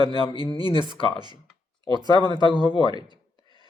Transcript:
нам і не скаже. Оце вони так говорять.